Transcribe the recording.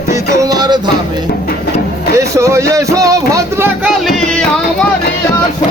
তোমার ধামে। এসো এসো ভদ্রকালী আমারই।